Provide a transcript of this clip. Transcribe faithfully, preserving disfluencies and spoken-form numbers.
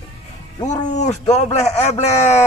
Jurus dobleh ebleh.